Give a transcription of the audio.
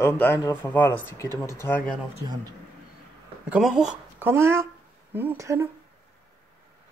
Irgendeine davon war das. Die geht immer total gerne auf die Hand. Na, komm mal hoch, komm mal her. Hm, Kleine.